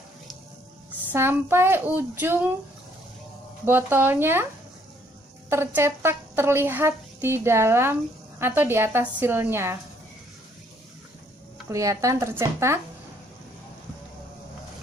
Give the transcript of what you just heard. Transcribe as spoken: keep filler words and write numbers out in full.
Sampai ujung botolnya tercetak terlihat di dalam atau di atas sealnya. Kelihatan tercetak.